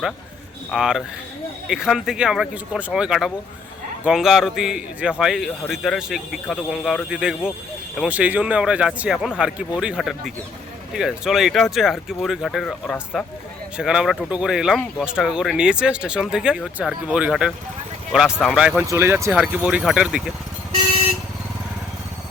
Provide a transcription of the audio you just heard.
আর এখান থেকে আমরা কিছুক্ষণ সময় কাটাবো। গঙ্গা আরতি যে হয় হরিদ্বারের, সেই বিখ্যাত গঙ্গা আরতি দেখব এবং সেই জন্য আমরা যাচ্ছি এখন হারকি পৌরি ঘাটের দিকে। ঠিক আছে, চলো। এটা হচ্ছে হারকি পৌরি ঘাটের রাস্তা। সেখানে আমরা টোটো করে এলাম, 10 টাকা করে নিয়েছে স্টেশন থেকে। এই হচ্ছে হারকি পৌরি ঘাটের রাস্তা। আমরা এখন চলে যাচ্ছি হারকি পৌরি ঘাটের দিকে।